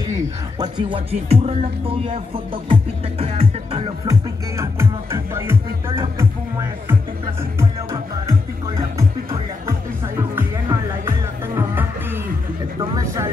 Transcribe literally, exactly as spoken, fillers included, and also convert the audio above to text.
Guachi, guachi, tú la tuya es fotocopia, te quedaste pa' los floppy que yo como tu yo pito lo que fumo es exótico, clásico, lo Pavarotti, con la copy, con la copy, salió un Mileno, la ya la tengo mati. Esto me sale.